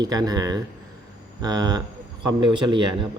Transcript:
การหา ความเร็วเฉลี่ยนะครับ